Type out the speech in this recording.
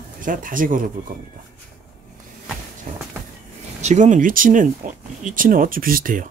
그래서 다시 걸어 볼 겁니다. 자, 지금은 위치는 어쭈 비슷해요.